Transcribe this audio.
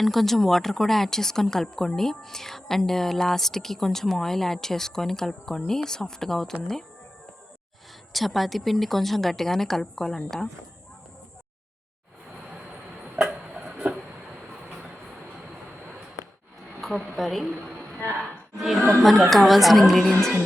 And కొంచెం water కూడా add చేసుకొని కలుపుకోండి. అండ్ లాస్ట్కి కొంచెం ఆయిల్ యాడ్ చేసుకొని కలుపుకోండి, సాఫ్ట్గా అవుతుంది. చపాతీ పిండి కొంచెం గట్టిగానే కలుపుకోవాలంట. కొబ్బరి, మనకు కావాల్సిన ఇంగ్రీడియంట్స్.